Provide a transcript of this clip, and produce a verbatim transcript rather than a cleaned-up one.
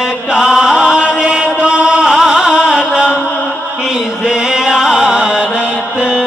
सरकार दो आलम की ज़ियारत।